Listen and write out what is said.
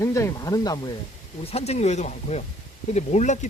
굉장히 많은 나무예요. 우리 산책로에도 많고요. 근데 몰랐기.